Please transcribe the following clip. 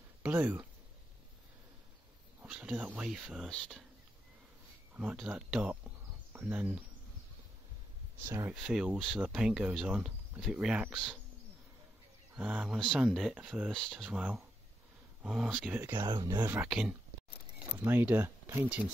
Blue. What shall I do that way first? I might do that dot and then see how it feels so the paint goes on, if it reacts. I'm going to sand it first as well. Oh, let's give it a go. Nerve-wracking. I've made a painting.